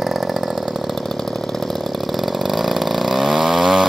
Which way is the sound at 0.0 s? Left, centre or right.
Centre.